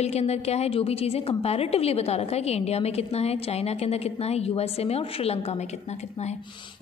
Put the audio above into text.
के अंदर क्या है, जो भी चीज़ें कंपैरेटिवली बता रखा है कि इंडिया में कितना है, चाइना के अंदर कितना है, यूएसए में और श्रीलंका में कितना कितना है।